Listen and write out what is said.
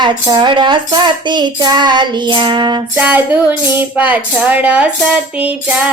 પાછળ સતી ચાલ્યા. સાધુની પાછળ સતી.